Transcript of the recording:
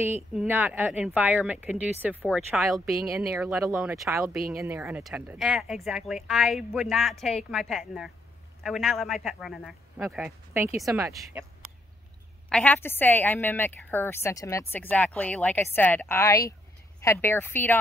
Not an environment conducive for a child being in there, let alone a child being in there unattended. Exactly. I would not take my pet in there. I would not let my pet run in there. Okay. Thank you so much. Yep. I have to say I mimic her sentiments exactly. Like I said, I had bare feet on.